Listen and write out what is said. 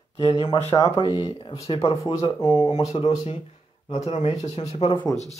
Tem ali uma chapa e você parafusa o amortecedor assim, lateralmente, assim você parafusa.